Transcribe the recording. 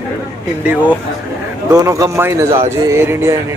Indigo दोनों combine है जहाज, air India and.